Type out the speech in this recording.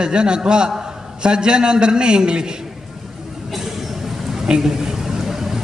ಸಜ್ಜನ್ ಅಥವಾ ಸಜ್ಜನ್ ಅಂದ್ರೆ ಇಂಗ್ಲೀಷ್.